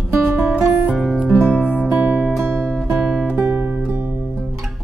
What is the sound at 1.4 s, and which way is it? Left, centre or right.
Music, centre.